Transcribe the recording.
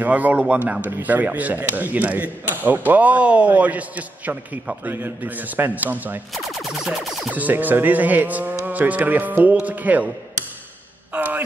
If I roll a 1 now, I'm going to be very upset. But you know, oh, just trying to keep up the suspense, aren't I? It's a 6. It's a 6, so it is a hit. So it's going to be a 4 to kill. Oh,